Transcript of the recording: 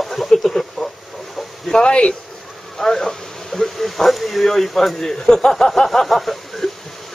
かわいい。あ、一般人いるよ、一般人。